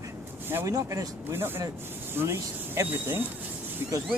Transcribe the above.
Now we're not going to release everything because we're